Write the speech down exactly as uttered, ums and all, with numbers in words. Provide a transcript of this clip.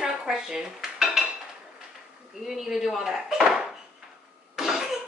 No question. You need to do all that.